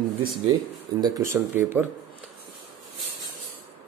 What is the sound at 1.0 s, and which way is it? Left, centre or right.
Speech, centre.